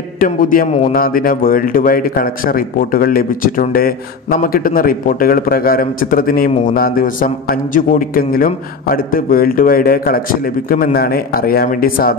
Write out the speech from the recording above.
ഏറ്റവും പുതിയ മൂന്നാം ദിന world wide collection റിപ്പോർട്ടുകൾ ലഭിച്ചിട്ടുണ്ട്. നമുക്ക് കിട്ടുന്ന റിപ്പോർട്ടുകൾ പ്രകാരം ചിത്രത്തിന് മൂന്നാം ദിവസം 5 കോടിക്കെങ്കിലും അടുത്ത് world wide collection ലഭിക്കുമെന്നാണ് അറിയാൻ വേണ്ടി സാധിക്കുന്നത്.